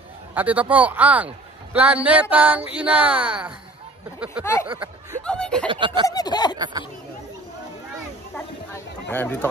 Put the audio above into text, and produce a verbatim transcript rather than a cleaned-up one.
At ito po ang Planetang Ina! Oh my God! Ayan, dito.